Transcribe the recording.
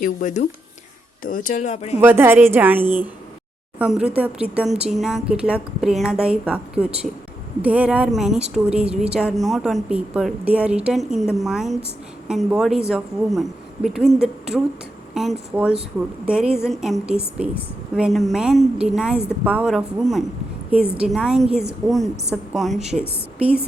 એવું બધું. તો ચલો, આપણે વધારે જાણીએ. અમૃતા પ્રીતમજીના કેટલાક પ્રેરણાદાયી વાક્યો છે. There are many stories which are not on paper. They are written in the minds and bodies of women. Between the truth and falsehood there is an empty space. When a man denies the power of woman, he is denying his own subconscious. Peace.